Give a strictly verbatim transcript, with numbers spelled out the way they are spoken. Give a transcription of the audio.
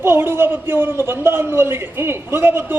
ಒಬ್ಬ ಹುಡುಗ ಬುದ್ಧಿಯವನನ್ನು ಬಂದ ಅನ್ನುವಲ್ಲಿಗೆ ಹುಡುಗ ಬುದ್ಧಿ.